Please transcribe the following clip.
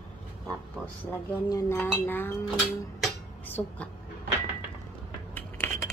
Tapos, lagyan nyo na ng suka.